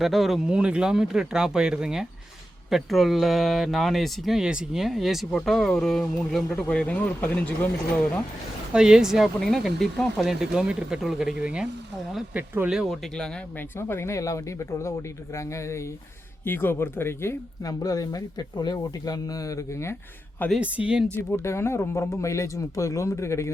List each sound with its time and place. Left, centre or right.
0.0 s speech: centre
6.5 s speech: centre
8.7 s speech: centre
12.3 s speech: right
12.6 s speech: centre
13.7 s speech: left
16.4 s speech: left
17.7 s speech: left
20.6 s speech: centre
21.4 s speech: left